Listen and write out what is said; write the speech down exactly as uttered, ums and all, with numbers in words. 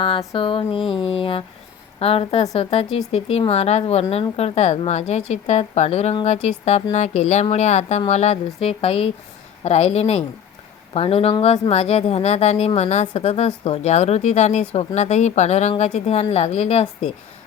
आसोनिया. अर्थ, स्वतःची स्थिती महाराज वर्णन करतात. माझ्या चित्तात पांडुरंगाची स्थापना केल्यामुळे आता मला दुसरे काही राहिले नाही. पांडुरंगच माझ्या ध्यानात आणि मनात सतत असतो. जागृतीत आणि स्वप्नातही पांडुरंगाचे ध्यान लागलेले असते.